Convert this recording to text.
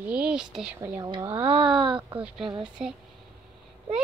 Escolher um óculos pra você.